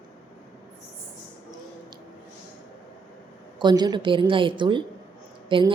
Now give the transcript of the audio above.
கொஞ்சோண்டு பெருங்காயத்தூள்.